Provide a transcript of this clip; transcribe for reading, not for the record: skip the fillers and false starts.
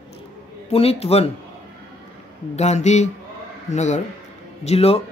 પુનિત one, Gandhinagar, જિલ્લો.